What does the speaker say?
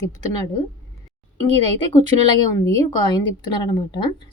తిప్పుతున్నాడు. ఇంక ఇదైతే కూర్చునేలాగే ఉంది. ఒక ఆయన తిప్పుతున్నారనమాట.